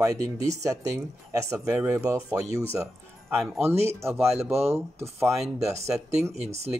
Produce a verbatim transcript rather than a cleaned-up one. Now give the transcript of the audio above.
Providing this setting as a variable for user. I'm only available to find the setting in Slick.